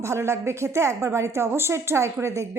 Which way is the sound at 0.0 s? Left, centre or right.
Right.